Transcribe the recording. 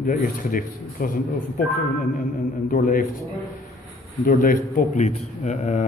Eerste gedicht. Het was een doorleefd poplied.